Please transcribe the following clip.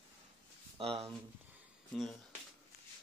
Yeah.